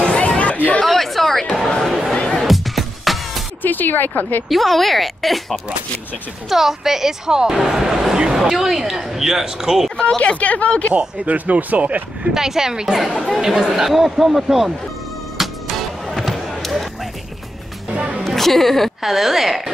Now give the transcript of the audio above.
Yeah. Oh, wait, sorry. Tissue Raycon here. You want to wear it? Paparazzi and sexy. Stop, it is hot. Join it. Yeah, it's cool. Focus, get the focus. Hot. There's no sauce. Thanks, Henry. It wasn't that. Oh, Comic-Con. Hello there.